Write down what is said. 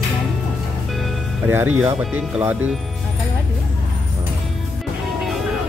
Hari-hari lah Patin kalau ada. Kalau ada.